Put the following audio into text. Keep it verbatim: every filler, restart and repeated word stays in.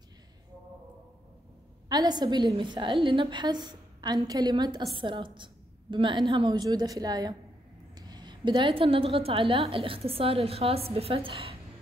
على سبيل المثال لنبحث عن كلمة الصراط بما أنها موجودة في الآية. بداية نضغط على الاختصار الخاص بفتح.